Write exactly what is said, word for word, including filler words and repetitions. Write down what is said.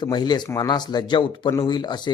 महिलेस मनास लज्जा उत्पन्न होईल असे.